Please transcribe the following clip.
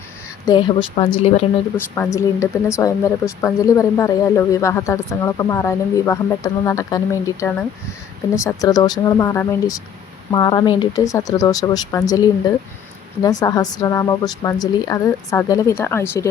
ദേഹപുഷ്പാഞ്ജലി പറയുന്ന ഒരു പുഷ്പാഞ്ജലി ഉണ്ട്. പിന്നെ സ്വയംവര പുഷ്പാഞ്ജലി പറയുമ്പോൾ അറിയാമല്ലോ, വിവാഹ തടസ്സങ്ങളൊക്കെ മാറാനും വിവാഹം പെട്ടെന്ന് നടക്കാനും വേണ്ടിയിട്ടാണ്. പിന്നെ ശത്രുദോഷങ്ങൾ മാറാൻ വേണ്ടിയിട്ട് ശത്രുദോഷ പുഷ്പാഞ്ജലി ഉണ്ട്. പിന്നെ സഹസ്രനാമ പുഷ്പാഞ്ജലി, അത് സകലവിധ ഐശ്വര്യ.